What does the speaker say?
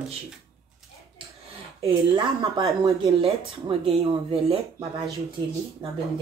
Ji. E la, mwen gen lèt, mwen gen yon vè lèt, m ap ajoute li nan blender.